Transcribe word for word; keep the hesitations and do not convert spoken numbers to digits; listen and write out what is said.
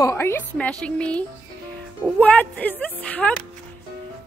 Are you smashing me? What is this? How?